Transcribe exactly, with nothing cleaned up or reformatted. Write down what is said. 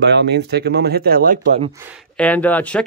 By all means, take a moment, hit that like button, and uh, check